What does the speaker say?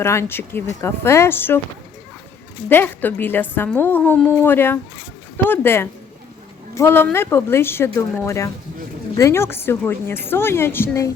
Ресторанчиків і кафешок, дехто біля самого моря, хто де. Головне, поближче до моря. Деньок сьогодні сонячний.